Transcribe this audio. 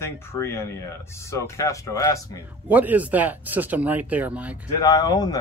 Pre-NES. So Castro, ask me. What is that system right there, Mike? Did I own